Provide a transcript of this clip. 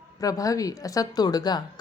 प्रभावी असा तोडगा.